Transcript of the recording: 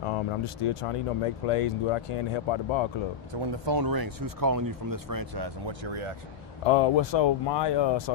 And I'm just still trying to, make plays and do what I can to help out the ball club. So when the phone rings, who's calling you from this franchise, and what's your reaction?